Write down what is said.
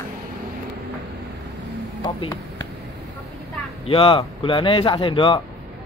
Kopi. Kopi hitam. Ya, gulane sak sendok.